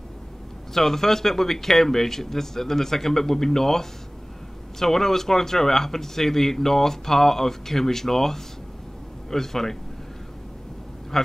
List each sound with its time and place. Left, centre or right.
0.7 s speech: centre